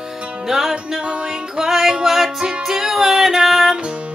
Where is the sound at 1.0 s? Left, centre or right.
Right.